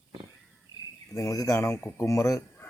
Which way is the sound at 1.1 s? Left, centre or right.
Left.